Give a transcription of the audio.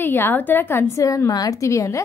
ಯಾವ ಥರ ಕನ್ಸಿಡರ್ ಮಾಡ್ತೀವಿ ಅಂದರೆ.